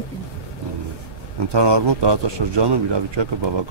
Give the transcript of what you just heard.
Ընդհանուր առմամբ տարածաշրջանում իրավիճակը բավական։